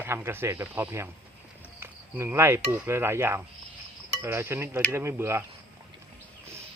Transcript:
ทำเกษตรแบบพอเพียง หนึ่งไร่ปลูกหลายๆอย่าง หลายๆชนิดเราจะได้ไม่เบื่อ